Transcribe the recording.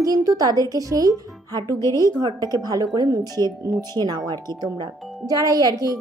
কিন্তু তাদেরকে সেই হাঁটু গেড়েই ঘরটাকে ভালো করে মুছিয়ে মুছিয়ে নাও আর কি, তোমরা যারাই আর কি।